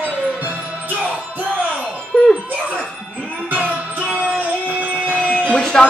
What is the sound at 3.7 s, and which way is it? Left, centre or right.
Music, centre.